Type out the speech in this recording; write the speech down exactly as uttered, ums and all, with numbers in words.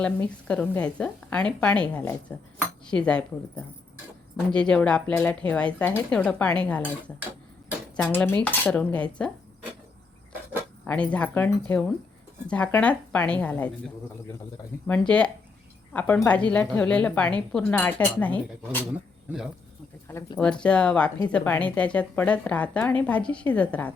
Mix करून घ्यायचं आणि पाणी घालायचं शिजायपुरतं, म्हणजे जेवढं आपल्याला ठेवायचं आहे तेवढं पाणी घालायचं. चांगलं मिक्स करून घ्यायचं आणि झाकण ठेवून झाकणात पाणी घालायचं, म्हणजे आपण भाजीला ठेवलेलं पाणी पूर्ण आटत नाही, वरचं वाफेचं पाणी त्याच्यात पडत राहतं आणि भाजी शिजत राहते.